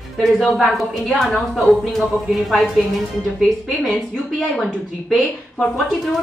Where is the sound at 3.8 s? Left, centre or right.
Centre.